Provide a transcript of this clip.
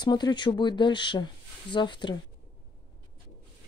Смотрю, что будет дальше. Завтра.